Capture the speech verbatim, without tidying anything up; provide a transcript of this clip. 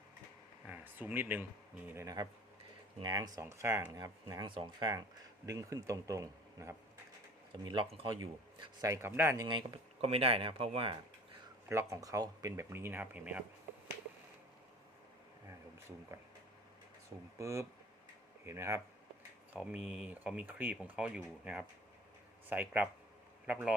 อ่าซูมนิดนึงนี่เลยนะครับ ง้างสองข้างนะครับง้างสองข้างดึงขึ้นตรงๆนะครับ จะมีล็อกของเขาอยู่ ใส่กลับด้านยังไงก็ก็ไม่ได้นะครับ เพราะว่า ล็อกของเขาเป็นแบบนี้นะครับเห็นไหมครับ อ่าผมซูมก่อน ซูมปุ๊บ เห็นไหมครับ เขามีเขามีครีบของเขาอยู่นะครับ ใส่กลับ รับรอง